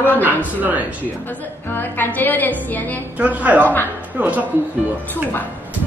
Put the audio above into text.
不会难吃到哪里去啊？可是感觉有点咸耶。这个菜哦，因为我是苦苦的。醋吧。